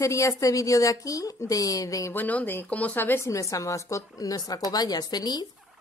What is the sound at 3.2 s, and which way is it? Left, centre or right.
Speech, left.